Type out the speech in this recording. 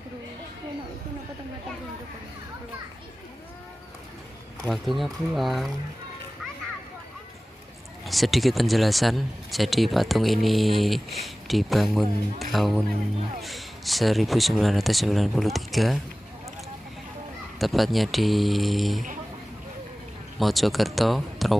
Waktunya pulang. Sedikit penjelasan, jadi patung ini dibangun tahun 1993, tepatnya di Mojokerto,